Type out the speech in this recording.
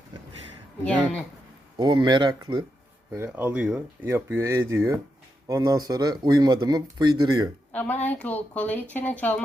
Yani. O meraklı. Böyle alıyor, yapıyor, ediyor. Ondan sonra uymadı mı fıydırıyor. Ama en kolayı çene çalmak.